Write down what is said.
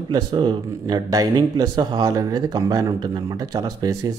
Plus dining plus hall అనేది combine ఉంటుందన్నమాట. చాలా స్పేసియస్.